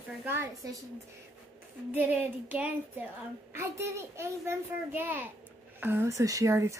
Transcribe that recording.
Forgot it, so she did it again. So I didn't even forget. Oh, so she already